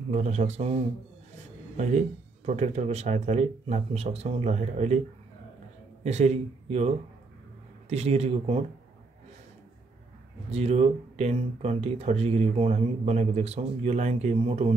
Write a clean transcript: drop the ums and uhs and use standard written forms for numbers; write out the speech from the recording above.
गर्न सक्छौँ। अहिले प्रोट्र्याक्टरको सहायताले नाप्न सक्छौँ। ल हेर, अहिले यसरी यो 30 डिग्रीको कोण 0, 10, 20, 30 डिग्रीको कोण हामी बनाएको देख्छौँ। यो लाइन केही मोटो।